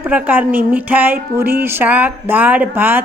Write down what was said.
પ્રકારની મીઠાઈ, પૂરી, શાક, દાળ, ભાત.